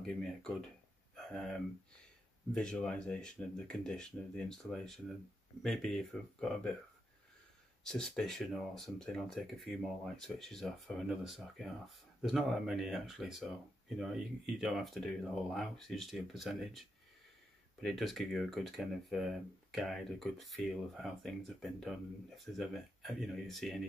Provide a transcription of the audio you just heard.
Give me a good visualization of the condition of the installation, and maybe if I've got a bit of suspicion or something, I'll take a few more light switches off or another socket off. There's not that many actually, so you know, you don't have to do the whole house, you just do a percentage. But it does give you a good kind of guide, a good feel of how things have been done. If there's ever, you know, you see any